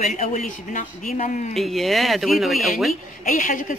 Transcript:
الأول اللي جبنا ديما. اييه، هذا هو النوع الأول. يعني اي حاجة.